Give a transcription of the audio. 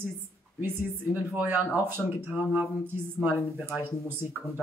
Wie Sie es in den Vorjahren auch schon getan haben, dieses Mal in den Bereichen Musik und